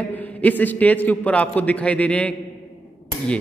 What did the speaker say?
इस स्टेज के ऊपर आपको दिखाई दे रहे हैं ये।